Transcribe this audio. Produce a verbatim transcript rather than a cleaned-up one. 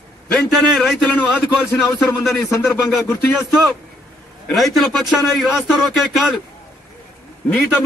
వెంటనే రైతులను ఆదుకోవాల్సిన అవసరం ఉందని సందర్భంగా గుర్తు చేస్తూ, రైతుల పక్షాన ఈ రాస్తారోకే కాదు, నీట.